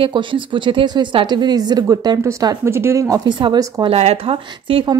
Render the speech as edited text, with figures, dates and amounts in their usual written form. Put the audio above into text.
Questions पूछे थे। So started with is it good time to start. मुझे during office hours call आया था। CA form.